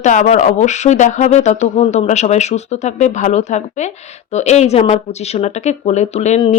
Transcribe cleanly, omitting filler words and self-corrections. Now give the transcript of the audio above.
আবার অবশ্যই দেখাবে। ততক্ষণ তোমরা সবাই সুস্থ থাকবে, ভালো থাকবে। তো এই যে আমার পুচি সোনাটাকে কোলে তুলে।